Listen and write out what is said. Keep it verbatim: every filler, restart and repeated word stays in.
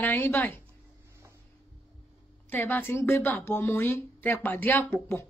Ara yín báyìí, tẹ́ ẹ bá ti ń gbé bàbá ọmọ yín, tẹ́ ẹ pàdé àpò pọ̀.